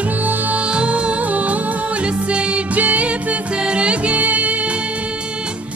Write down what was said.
Lmul, ass-a yeǧǧa-yi f tergin.